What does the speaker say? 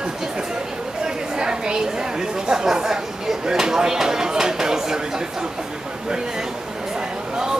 And it's also very light. I think I was having difficulty with my back.